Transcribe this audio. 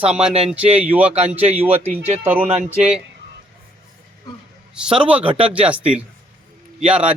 सामान्यांचे, युवकांचे, युवतींचे, तरुणांचे सर्व घटक जे असतील या.